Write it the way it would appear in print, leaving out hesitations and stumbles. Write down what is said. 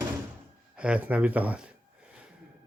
Həyətinə bir daha.